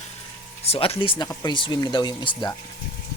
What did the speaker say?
So at least naka-free swim na daw yung isda.